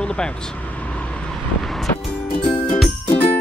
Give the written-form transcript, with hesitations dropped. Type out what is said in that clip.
All about.